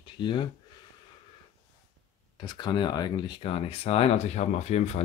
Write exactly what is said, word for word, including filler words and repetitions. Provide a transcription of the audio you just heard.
Hier. Das kann ja eigentlich gar nicht sein. Also ich habe ihn auf jeden Fall.